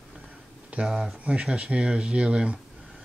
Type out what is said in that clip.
Так, мы сейчас ее сделаем.